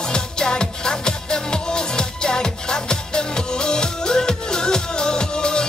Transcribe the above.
Like Jagger. I've got the moves like Jagger. I've got the moves.